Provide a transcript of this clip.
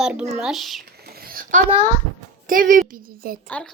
Bunlar. Ama devi.